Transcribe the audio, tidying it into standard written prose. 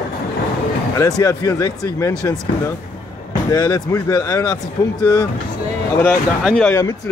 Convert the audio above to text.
Alessia hat 64, Menschenskinder. Der Let's Multiplayer hat 81 Punkte. Aber da Anja ja mit zu